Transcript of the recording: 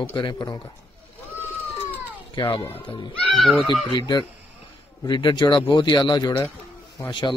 करें परों का, क्या बात है जी। बहुत ही ब्रीडर जोड़ा, बहुत ही आला जोड़ा है माशाअल्लाह।